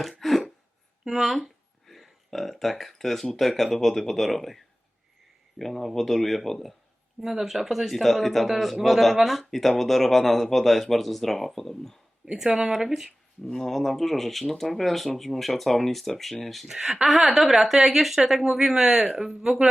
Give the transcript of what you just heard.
No. Tak, to jest butelka do wody wodorowej. I ona wodoruje wodę. No dobrze, a po co ci ta woda wodorowana? I ta wodorowana woda jest bardzo zdrowa podobno. I co ona ma robić? No ona dużo rzeczy, no tam wiesz, no, musiał całą listę przynieść. Aha, dobra, to jak jeszcze tak mówimy w ogóle.